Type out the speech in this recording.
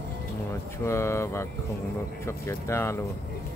Mua chua và không được cho cái đa luôn.